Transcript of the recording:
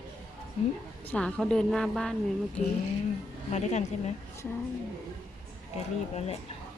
หืม สาเขาเดินหน้าบ้านไงเมื่อกี้ มาด้วยกันใช่ไหม ใช่ แกรีบแล้วแหละ